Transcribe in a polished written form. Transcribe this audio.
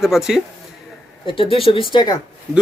পাচ্ছি। এটা 220 টাকা।